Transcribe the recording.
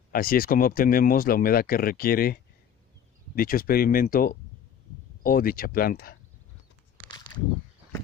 Así es como obtenemos la humedad que requiere dicho experimento o dicha planta.